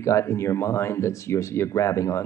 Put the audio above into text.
Got in your mind that's you're grabbing on.